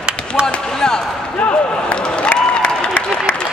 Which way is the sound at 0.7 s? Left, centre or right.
Centre.